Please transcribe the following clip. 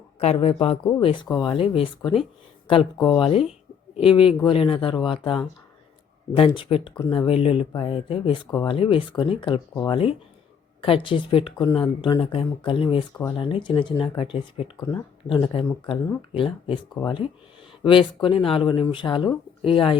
కరివేపాకు వేసుకోవాలి. వేసుకొని కలుపుకోవాలి. ఇవి గోలిన తర్వాత దంచి పెట్టుకున్న వెల్లుల్లిపాయ అయితే వేసుకోవాలి. వేసుకొని కలుపుకోవాలి. కట్ చేసి పెట్టుకున్న దొండకాయ ముక్కల్ని వేసుకోవాలండి. చిన్న చిన్న కట్ చేసి పెట్టుకున్న దొండకాయ ముక్కలను ఇలా వేసుకోవాలి. వేసుకొని 4 నిమిషాలు ఈ.